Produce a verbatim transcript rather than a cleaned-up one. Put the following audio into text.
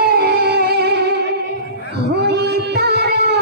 ହୋଇ ତାର।